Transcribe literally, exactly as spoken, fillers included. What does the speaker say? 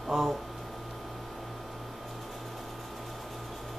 Oh.